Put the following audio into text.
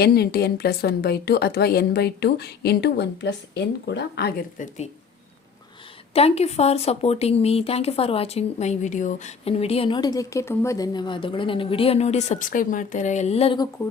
N into n plus 1 by 2 ಅಥವಾ n by 2 into 1 plus n ಕೂಡ ಆಗಿರ್ತೈತಿ. Thank you for supporting me. Thank you for watching my video. ನನ್ನ video ನೋಡಿದ್ದಕ್ಕೆ ತುಂಬ ಧನ್ಯವಾದಗಳು. ನನ್ನ ವಿಡಿಯೋ ನೋಡಿ ಸಬ್ಸ್ಕ್ರೈಬ್ ಮಾಡ್ತಾರೆ ಎಲ್ಲರಿಗೂ ಕೂಡ.